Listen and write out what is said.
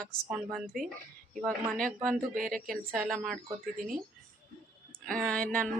ಹಾಕ್ಸ್ಕೊಂಡು ಬಂದ್ವಿ. ಇವಾಗ ಮನೆಗೆ ಬಂದು ಬೇರೆ ಕೆಲಸ ಎಲ್ಲ ಮಾಡ್ಕೋತಿದ್ದೀನಿ. ನನ್ನ.